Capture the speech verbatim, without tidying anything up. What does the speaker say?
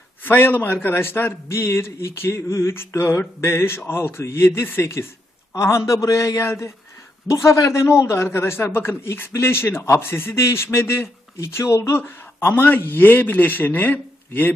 Sayalım arkadaşlar. bir, iki, üç, dört, beş, altı, yedi, sekiz. Aha da buraya geldi. Bu sefer de ne oldu arkadaşlar? Bakın X bileşeni apsisi değişmedi. iki oldu. Ama Y bileşeni, Y